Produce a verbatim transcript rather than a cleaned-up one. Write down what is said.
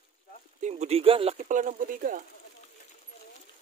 Ito yung budiga. Laki pala ng budiga.